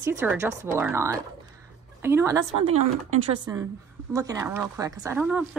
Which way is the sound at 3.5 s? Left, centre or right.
Centre.